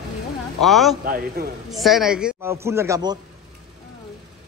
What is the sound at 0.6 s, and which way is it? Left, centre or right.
Speech, centre.